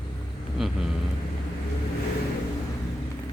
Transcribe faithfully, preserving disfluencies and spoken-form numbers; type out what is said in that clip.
อือหือ